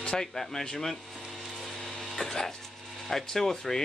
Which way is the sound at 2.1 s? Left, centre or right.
Centre.